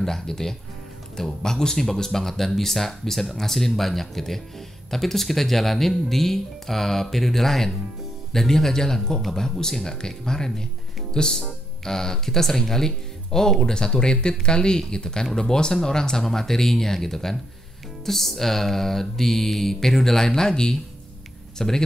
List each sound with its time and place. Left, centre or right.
0.0 s speech: centre